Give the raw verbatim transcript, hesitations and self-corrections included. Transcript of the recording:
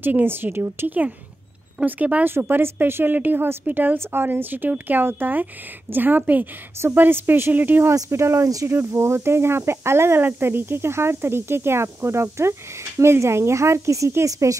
Institute, ठीक है। उसके बाद super speciality hospitals और इंस्टीट्यूट क्या होता है, जहाँ पे super speciality hospital और इंस्टीट्यूट वो होते हैं जहाँ पे अलग अलग तरीके के, हर तरीके के आपको डॉक्टर मिल जाएंगे, हर किसी के स्पेशल।